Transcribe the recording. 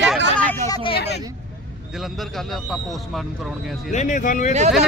جلندھر کل آپاں پوسٹ مارٹم کراؤن گئے سی۔ نہیں، سانوں ایہہ۔